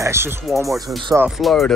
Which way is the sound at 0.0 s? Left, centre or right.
Centre.